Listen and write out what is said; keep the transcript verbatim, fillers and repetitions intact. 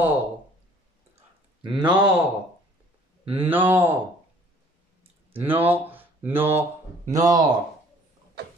No, no, no, no, no.